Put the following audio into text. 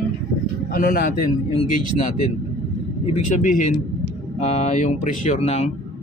Ano natin, yung gauge natin. Ibig sabihin, yung pressure ng